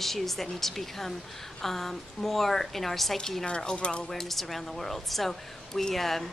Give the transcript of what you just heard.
Issues that need to become more in our psyche and our overall awareness around the world. So we